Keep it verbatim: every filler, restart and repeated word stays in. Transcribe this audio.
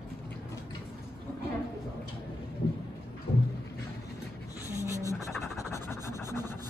And